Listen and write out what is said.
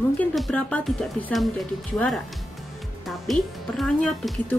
Mungkin beberapa tidak bisa menjadi juara, tapi perannya begitu.